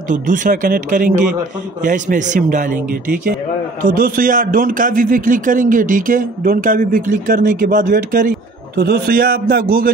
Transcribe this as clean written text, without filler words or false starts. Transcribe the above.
तो दूसरा कनेक्ट करेंगे या इसमें सिम डालेंगे, ठीक है। तो दोस्तों यहाँ don't copy पे क्लिक करेंगे, ठीक है। Don't copy पे क्लिक करने के बाद वेट करें। तो दोस्तों यहाँ अपना गूगल।